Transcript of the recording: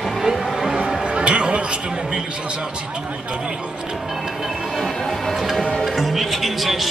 De hoogste mobiele sensatietoren ter wereld. Uniek in zijn